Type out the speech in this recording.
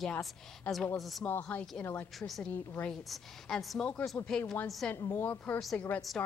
Gas, as well as a small hike in electricity rates. And smokers would pay 1 cent more per cigarette.